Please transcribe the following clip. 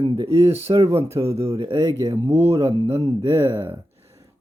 이 servant들에게 물었는데.